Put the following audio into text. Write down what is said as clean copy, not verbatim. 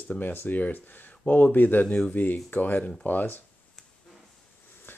The mass of the Earth. What will be the new V? Go ahead and pause.